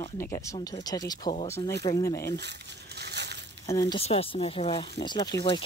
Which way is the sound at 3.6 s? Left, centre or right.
Centre.